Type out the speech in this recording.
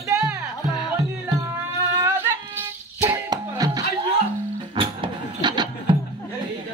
ஒன்னில்லாத ஐயோ.